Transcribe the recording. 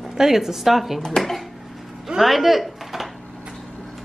I think it's a stocking. Find it?